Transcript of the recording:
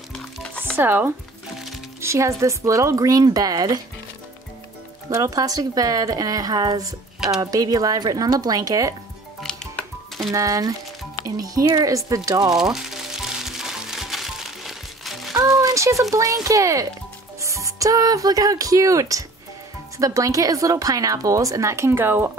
So she has this little green bed, little plastic bed, and it has Baby Alive written on the blanket. And then in here is the doll. Oh, and she has a blanket! Stop, look how cute! So the blanket is little pineapples, and that can go